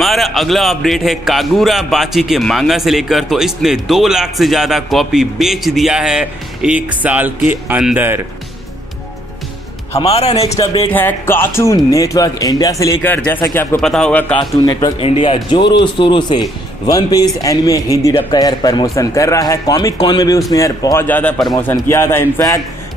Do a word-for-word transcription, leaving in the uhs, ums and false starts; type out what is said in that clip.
हमारा अगला अपडेट है कागुरा बाची के मांगा से लेकर, तो इसने दो लाख से ज़्यादा कॉपी बेच दिया है एक साल के अंदर। हमारा नेक्स्ट अपडेट है कार्टून नेटवर्क इंडिया से लेकर। जैसा कि आपको पता होगा, कार्टून नेटवर्क इंडिया जोरों शोरों से one piece anime Hindi dub का यार प्रमोशन कर रहा है। कॉमिक कॉन में भी उसने यार बहुत ज़्यादा प्रमोशन किया था। In fact.